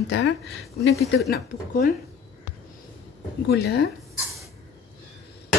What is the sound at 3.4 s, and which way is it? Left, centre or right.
Speech, left.